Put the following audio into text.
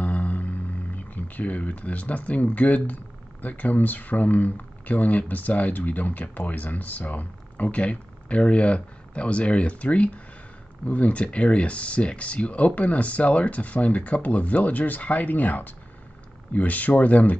You can cure it. There's nothing good that comes from killing it besides we don't get poisoned. So, okay. Area, that was area 3. Moving to area 6. You open a cellar to find a couple of villagers hiding out. You assure them the